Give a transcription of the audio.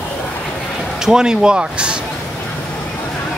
20 walks.